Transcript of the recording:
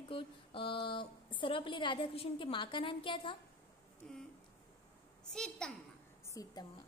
Good. Sarvepalli Radhakrishnan के माँ का नाम क्या था? सीतम्मा। सीतम्मा।